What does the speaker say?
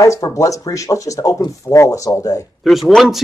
For Blez Appreciation, let's just open flawless all day. There's one.